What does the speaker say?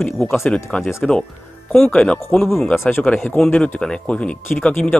に動かせるって感じですけど、今回のはここの部分が最初からへこんでるっていうかね、こういう風に切り欠きみた。